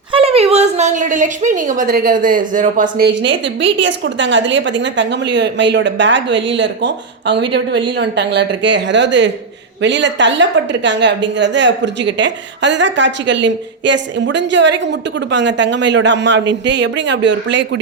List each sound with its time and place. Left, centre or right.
0.1 s a woman's voice: right
3.0 s a woman's voice: right